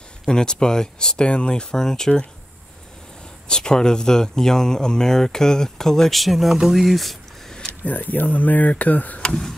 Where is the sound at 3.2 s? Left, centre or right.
Centre.